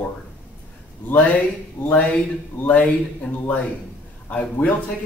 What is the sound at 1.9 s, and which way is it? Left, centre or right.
Speech, centre.